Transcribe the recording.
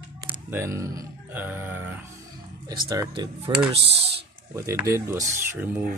Then I started first. What I did was remove.